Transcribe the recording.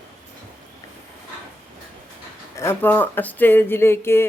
അപ്പോൾ സ്റ്റേജിലേക്ക്.